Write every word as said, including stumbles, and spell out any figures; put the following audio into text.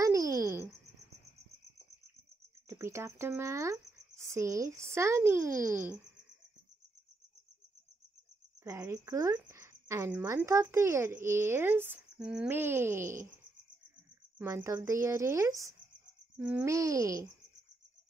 Sunny. Repeat after ma'am. Say sunny. Very good. And month of the year is May. Month of the year is May.